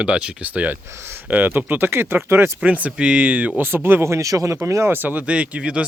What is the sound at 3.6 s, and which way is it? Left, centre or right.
Speech, right.